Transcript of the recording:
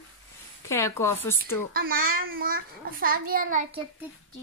Kan jeg godt forstå. Og mig og mor og far, vi har leget det.